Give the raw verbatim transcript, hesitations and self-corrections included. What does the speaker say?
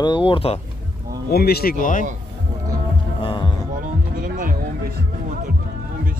O'rta. o'n beshlik lan. O'rta. Ha. Balonni bilinmaydi, o'n besh, o'n to'rt, o'n besh.